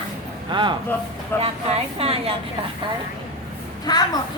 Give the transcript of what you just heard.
อ้าว อยากขายค่ะอยากขาย ถ้าหมด